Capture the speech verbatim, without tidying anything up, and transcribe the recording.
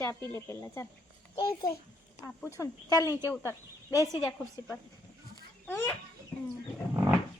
ચા પી લે પેલા, ચાલ. આપું છું ને, ચાલ નીચે ઉતર, બેસી જા ખુરશી પર. હમ.